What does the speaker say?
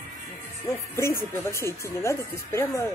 Ну, в принципе, вообще идти не надо, то есть прямо